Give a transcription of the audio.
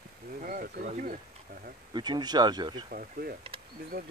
Ha, seninki mi? Üçüncü şarjör. Farklı ya. Biz de.